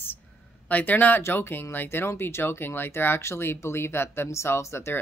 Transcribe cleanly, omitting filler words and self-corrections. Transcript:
Like, they're not joking. Like, they don't be joking. Like, they actually believe that themselves that they're